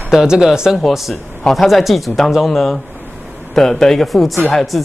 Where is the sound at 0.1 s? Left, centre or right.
Centre.